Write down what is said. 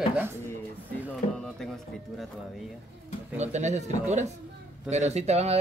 ¿Verdad? Sí, no tengo escritura todavía. No tenés escrituras, pero sí te van a dar.